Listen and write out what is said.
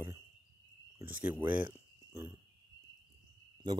Or just get wet. Or nobody.